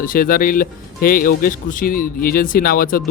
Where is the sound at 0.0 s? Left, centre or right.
Left.